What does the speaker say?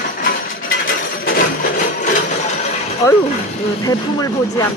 어휴, 그 대품을 보지 않.